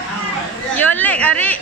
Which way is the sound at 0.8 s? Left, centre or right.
Centre.